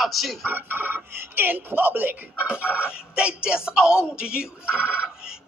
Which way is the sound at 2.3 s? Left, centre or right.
Right.